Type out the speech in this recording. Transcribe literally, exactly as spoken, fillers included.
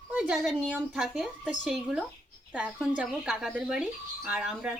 ওই যা যা নিয়ম থাকে তো সেইগুলো। তো এখন যাব কাকাদের বাড়ি, আর আমরা।